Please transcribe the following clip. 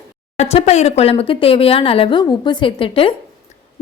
பச்சைப்பயிறு குழம்புக்கு தேவையான அளவு உப்பு சேர்த்துட்டு.